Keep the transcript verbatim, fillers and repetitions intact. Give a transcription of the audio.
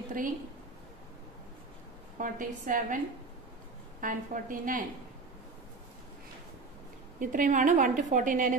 Three, forty seven and forty nine. ഇത്രയുമാണ് one two forty nine.